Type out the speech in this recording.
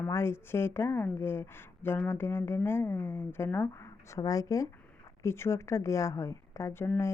আমার ইচ্ছে এটা যে জন্মদিনের দিনে যেন সবাইকে কিছু একটা দেওয়া হয়, তার জন্য।